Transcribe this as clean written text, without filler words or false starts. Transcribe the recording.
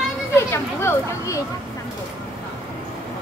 越讲不会，我就越讲三国。